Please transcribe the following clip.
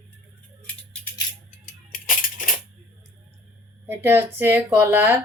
এটা হচ্ছে গলার।